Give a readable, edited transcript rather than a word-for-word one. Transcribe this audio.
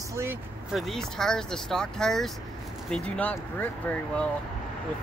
For these tires, the stock tires, they do not grip very well with